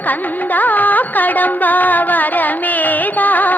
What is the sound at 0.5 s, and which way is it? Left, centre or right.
Music, left.